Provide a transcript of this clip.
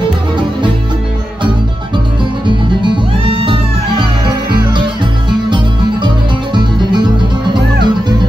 (no speech)